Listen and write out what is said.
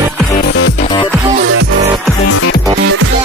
(no speech)